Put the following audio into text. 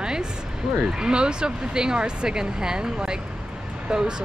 Nice. Great. Most of the things are second hand, like those.